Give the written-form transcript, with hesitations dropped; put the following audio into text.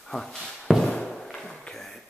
Huh. Okay.